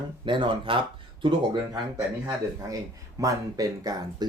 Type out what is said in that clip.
แน่นอนครับ ทุกๆ 6 เดือนครั้งแต่นี่ 5 เดือนครั้งเอง มันเป็นการเตือน